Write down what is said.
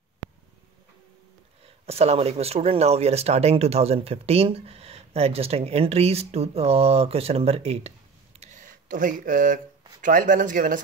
Assalamu alaikum student, now we are starting 2015 adjusting entries to question number 8। तो भाई trial balance given है।